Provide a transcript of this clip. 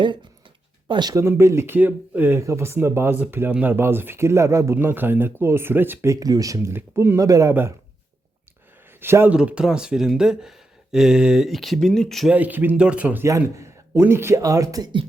Başkanın belli ki kafasında bazı planlar, bazı fikirler var. Bundan kaynaklı o süreç bekliyor şimdilik. Bununla beraber Schjelderup transferinde 2003 veya 2004 sonrası, yani 12 artı